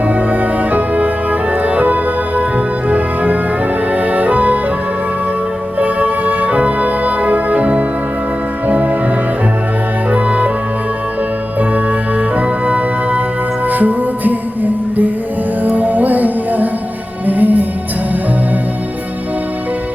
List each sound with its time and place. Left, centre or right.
0.1 s music: right
3.9 s music: right
5.8 s music: right
10.1 s music: right
12.4 s music: right